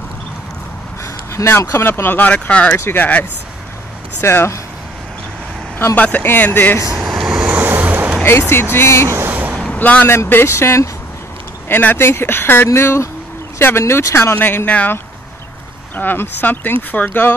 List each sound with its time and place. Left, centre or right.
1.3 s speech: left; by 2.7 s centre
2.8 s speech: left
4.2 s speech: left
5.9 s speech: left
7.0 s vehicle: centre
7.2 s vehicle: centre
8.2 s speech: left
9.3 s vehicle: right
9.8 s speech: left
10.0 s speech: left
11.7 s speech: left
16.0 s speech: left